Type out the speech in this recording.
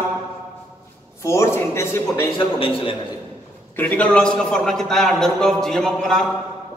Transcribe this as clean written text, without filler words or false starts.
Force, intensity, potential, potential energy. Critical velocity का formula कितना है? Under root of GM upon R.